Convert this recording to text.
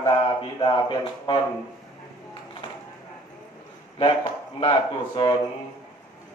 ดาบิดาเป็นต้น และขออำนาจกุศล